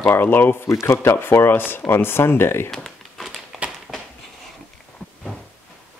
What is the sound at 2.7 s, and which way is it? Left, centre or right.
Crumpling, centre.